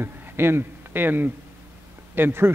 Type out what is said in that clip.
In true